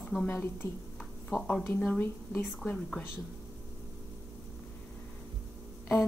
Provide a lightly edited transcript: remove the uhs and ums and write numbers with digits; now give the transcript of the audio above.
Normality for ordinary least square regression. And